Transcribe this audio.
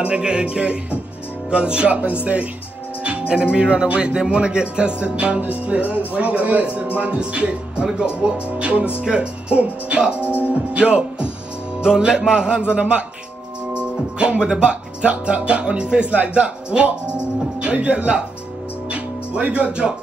Nigga AK, got the strap and stay. Enemy run away, they wanna get tested, man just play. Why you get arrested, man just stay. I got what on the skirt, boom, up. Yo, don't let my hands on the mic. Come with the back, tap, tap, tap on your face like that. What? Why you get laugh? Why you got jump?